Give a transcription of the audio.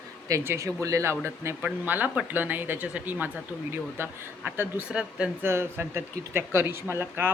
त्यांच्याशी बोललेलं आवडत नाही, पण मला पटलं नाही, त्याच्यासाठी माझा तो व्हिडिओ होता. आता दुसरा त्यांचं सांगतात की तू त्या करिश्माला का